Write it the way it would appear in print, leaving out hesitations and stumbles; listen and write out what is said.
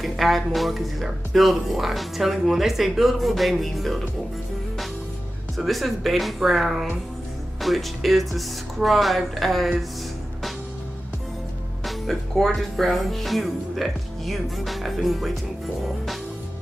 You can add more because these are buildable. I'm telling you, when they say buildable, they mean buildable. So this is Baby Brown, which is described as the gorgeous brown hue that you have been waiting for.